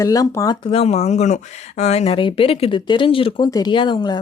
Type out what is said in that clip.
இதெல்லாம் பார்த்து தான் வாங்கணும். நிறைய பேருக்கு இது தெரிஞ்சிருக்கும், தெரியாதவங்களா.